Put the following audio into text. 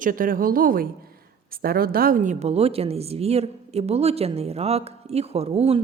Чотириголовий стародавній болотяний звір, і болотяний рак, і хорун.